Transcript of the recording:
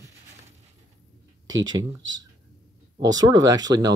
teachings. Well, sort of actually, no,